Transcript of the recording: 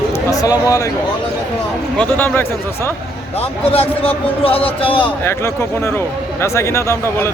আসসালামু আলাইকুম। কত দাম রাখছেন চাচা? দাম তো রাখছি বা 15,000 চাওয়া। 1,15,000। বেচা কিনা দামটা বলে।